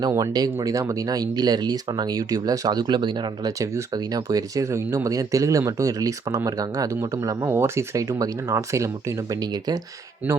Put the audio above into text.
1 டேக்கு முன்னாடி தான் பார்த்தீங்கன்னா ஹிந்தியில் ரிலீஸ் பண்ணாங்க யூடியூப்பில். ஸோ அதுக்குள்ளே பார்த்தீங்கன்னா 2.5 லட்சம் வியூஸ் பார்த்தீங்கன்னா போயிருச்சு. ஸோ இன்னும் பார்த்தீங்கன்னா தெலுங்குல மட்டும் ரிலீஸ் பண்ணாமல் இருக்காங்க. அது மட்டும் இல்லாமல் ஓவர்சீஸ் ரைட்டும் பார்த்தீங்கன்னா நார்த் சைடில் மட்டும் இன்னும் பெண்டிங் இருக்குது. இன்னும்.